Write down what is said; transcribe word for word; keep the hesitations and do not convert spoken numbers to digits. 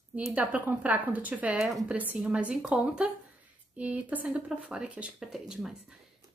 E dá pra comprar quando tiver um precinho mais em conta. E tá saindo pra fora aqui, acho que apertei demais.